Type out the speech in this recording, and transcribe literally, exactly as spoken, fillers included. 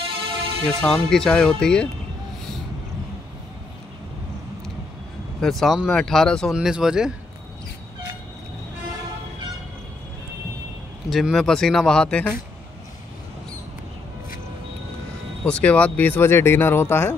ये शाम की चाय होती है। फिर शाम में अठारह से उन्नीस बजे जिम में पसीना बहाते हैं। उसके बाद बीस बजे डिनर होता है।